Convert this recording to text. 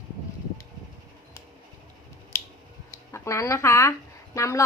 จากนั้นนะคะนำหล